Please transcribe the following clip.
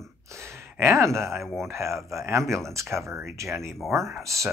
And I won't have ambulance coverage anymore. So.